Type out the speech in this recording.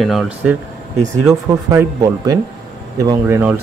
রেনল্ডসের এই 045 ball pen এবং Reynolds.